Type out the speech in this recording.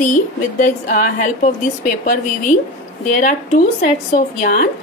See, with the help of this paper weaving, there are two sets of yarn.